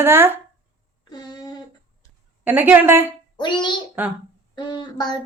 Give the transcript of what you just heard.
എന്നൊക്കെയാ വേണ്ടേ? ഉള്ളി. ആ.